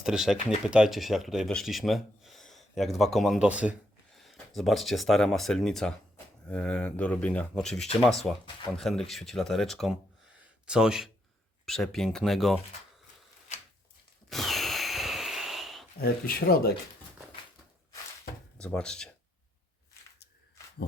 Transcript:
Stryszek. Nie pytajcie się, jak tutaj weszliśmy. Jak dwa komandosy. Zobaczcie, stara maselnica do robienia. No oczywiście masła. Pan Henryk świeci latareczką. Coś przepięknego. A jaki środek? Zobaczcie.